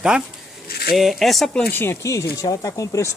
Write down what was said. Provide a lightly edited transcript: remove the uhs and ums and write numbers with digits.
Tá? Essa plantinha aqui, gente, ela tá com preço